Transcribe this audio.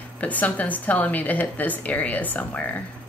But something's telling me to hit this area somewhere.